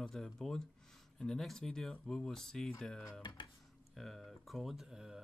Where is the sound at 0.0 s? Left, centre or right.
Centre.